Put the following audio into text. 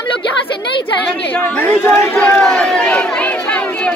हम लोग यहाँ से नहीं जाएंगे। नहीं जाएंगे।